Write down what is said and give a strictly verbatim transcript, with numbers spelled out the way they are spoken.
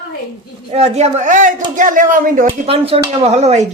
એ હજી આમાં એ તું ક્યાં લેવા માંડ્યો? હજી પાંચસો ની આમાં હલવાઈ.